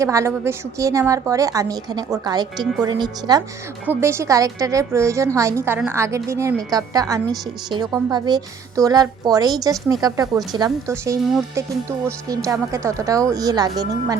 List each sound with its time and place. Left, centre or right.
0.0 s a woman's voice: centre
11.3 s speech: centre
12.3 s a woman's voice: centre